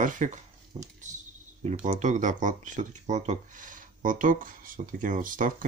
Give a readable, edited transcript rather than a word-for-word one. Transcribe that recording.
Шарфик или платок, да, все-таки платок. Платок с вот такими вот вставками.